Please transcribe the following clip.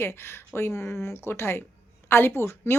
ওই কোথায়, আলিপুর, নিউ।